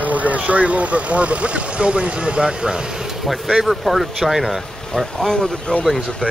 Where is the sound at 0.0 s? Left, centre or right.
Right; by 2.8 s centre.